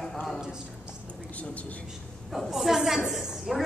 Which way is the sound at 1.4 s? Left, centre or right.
Left.